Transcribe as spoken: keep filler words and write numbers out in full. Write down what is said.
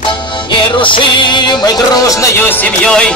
Нерушимой дружною семьей.